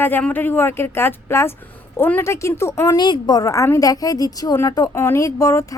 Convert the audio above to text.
কাজ, এমব্রয়ডারি ওয়ার্কের কাজ, প্লাস ওড়নাটা কিন্তু অনেক বড়। আমি দেখাই দিচ্ছি, ওড়নাটা অনেক বড়।